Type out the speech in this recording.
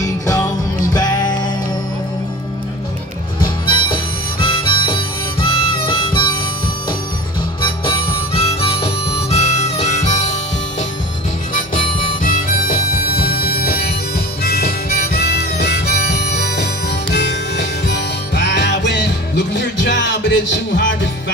Comes back. I went looking for a job, but it's too hard to find.